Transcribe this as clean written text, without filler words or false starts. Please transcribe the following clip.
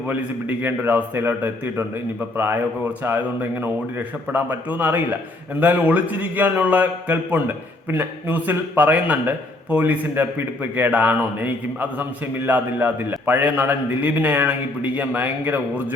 Police പിടിക്കേണ്ട ഒരു അവസ്ഥയിലോട്ട് എത്തിയിട്ടുണ്ട്. ഇനിയിപ്പോൾ പ്രായമൊക്കെ കുറച്ച് ആയതുകൊണ്ട് ഇങ്ങനെ ഓടി രക്ഷപ്പെടാൻ പറ്റുമെന്ന് അറിയില്ല. എന്തായാലും ഒളിച്ചിരിക്കാനുള്ള കെൽപ്പുണ്ട്. പിന്നെ ന്യൂസിൽ പറയുന്നുണ്ട് പോലീസിന്റെ പിടിപ്പ് കേടാണോ എന്ന്. എനിക്കും അത് സംശയമില്ലാതില്ലാതില്ല. പഴയ നടൻ ദിലീപിനെ ആണെങ്കിൽ പിടിക്കാൻ ഭയങ്കര ഊർജ്ജം.